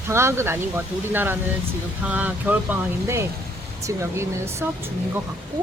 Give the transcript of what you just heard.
방학은 아닌 것 같아요. 우리나라는 지금 방학, 겨울방학인데 지금 여기는 수업 중인 것 같고.